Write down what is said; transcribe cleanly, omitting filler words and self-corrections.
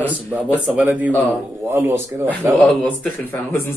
بقى بطه بلدي وقلوص كده وحلاوة. وقلوص تخن فعلا وزنه.